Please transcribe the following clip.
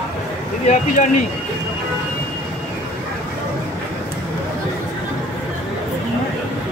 দিদি, happy journey.